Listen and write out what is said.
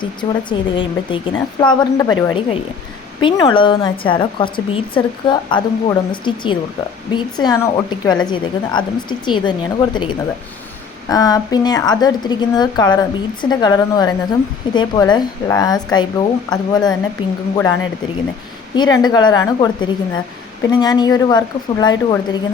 Stitch കൂടെ ചെയ്ത് കഴിയുമ്പോഴത്തേക്കിന് ഫ്ലവറിന്റെ പരിപാടി കഴിയും. പിന്നുള്ളതെന്ന് വെച്ചാൽ കുറച്ച് ബീഡ്സ് എടുക്കുക, അതും കൂടെ ഒന്ന് സ്റ്റിച്ച് ചെയ്ത് കൊടുക്കുക. ബീഡ്സ് ഞാൻ ഒട്ടിക്കുകയല്ല ചെയ്തേക്കുന്നത്, അതും സ്റ്റിച്ച് ചെയ്ത് തന്നെയാണ് കൊടുത്തിരിക്കുന്നത്. പിന്നെ അതെടുത്തിരിക്കുന്നത് കളർ, ബീഡ്സിന്റെ കളറെന്ന് പറയുന്നതും ഇതേപോലെ സ്കൈ ബ്ലൂവും അതുപോലെ തന്നെ പിങ്കും കൂടാണ് എടുത്തിരിക്കുന്നത്. ഈ രണ്ട് കളറാണ് കൊടുത്തിരിക്കുന്നത്. പിന്നെ ഞാൻ ഈ ഒരു വർക്ക് ഫുള്ളായിട്ട് കൊടുത്തിരിക്കുന്നത്.